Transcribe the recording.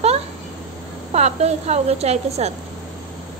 पापड़ खाओगे चाय के साथ?